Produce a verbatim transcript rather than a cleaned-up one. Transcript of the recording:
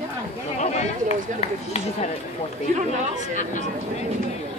She just had a fourth baby. You don't know?